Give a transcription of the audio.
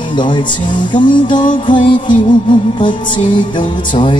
來情感多虧欠，不知道在。